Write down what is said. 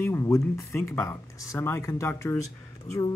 Wouldn't think about. Semiconductors, those are